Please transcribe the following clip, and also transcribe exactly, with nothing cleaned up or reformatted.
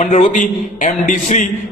મંડળ વતી એમડી શ્રી.